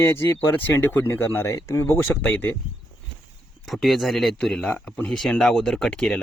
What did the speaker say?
याची परत शेंडी खुडणी करणार आहे. तुम्ही बघू शकता इथे फुटवे झालेले आहेत तुरीला. आपण ही शेंडा अगोदर कट केलेला.